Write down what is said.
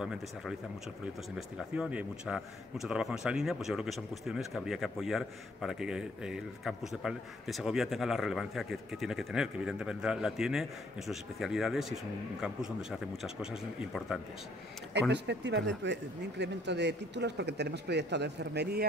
Actualmente se realizan muchos proyectos de investigación y hay mucho trabajo en esa línea, pues yo creo que son cuestiones que habría que apoyar para que el campus de Segovia tenga la relevancia que tiene que tener, que evidentemente la tiene en sus especialidades y es un campus donde se hacen muchas cosas importantes. ¿Hay perspectivas de incremento de títulos? Porque tenemos proyectado enfermería.